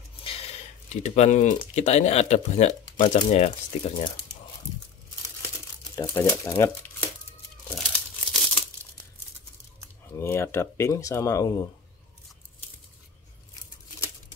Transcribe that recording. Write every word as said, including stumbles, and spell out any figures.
Di depan kita ini ada banyak macamnya ya stikernya. Udah banyak banget. Nah, ini ada pink sama ungu.